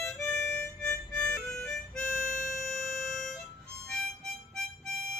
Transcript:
(no speech)